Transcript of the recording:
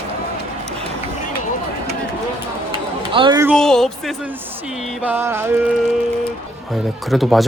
아이고 업셋은 씨발. 아유. 아니, 네, 그래도 마지막.